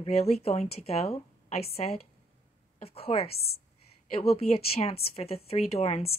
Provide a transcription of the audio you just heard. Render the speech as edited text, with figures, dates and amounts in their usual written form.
Really going to go? I said. Of course. It will be a chance for the three Dorans